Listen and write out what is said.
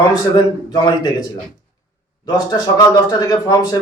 Form 7 জমা দিতে গেছিলাম। সকাল 10টা থেকে ফর্ম 7।